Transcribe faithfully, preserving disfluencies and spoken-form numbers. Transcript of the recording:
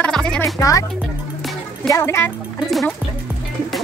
Yan. Si Jello, din. Ano si Bruno?